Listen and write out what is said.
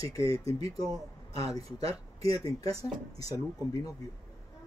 Así que te invito a disfrutar, quédate en casa y salud con Vinos View.